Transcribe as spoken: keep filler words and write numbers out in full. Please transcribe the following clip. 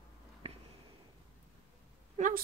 No.